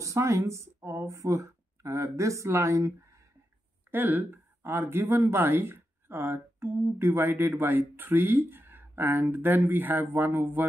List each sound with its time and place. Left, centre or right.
0.0 s speech: right
3.9 s speech: right